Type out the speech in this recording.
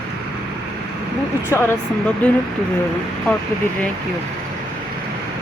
Bu üçü arasında dönüp duruyorum. Farklı bir renk yok.